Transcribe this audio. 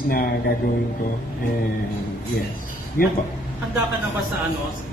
Na gagawin ko. And yes, yun po. Handa ka na ba sa ano,